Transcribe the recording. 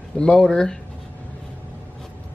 The motor.